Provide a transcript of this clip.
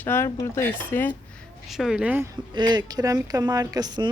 Burada ise şöyle Keramika markasının.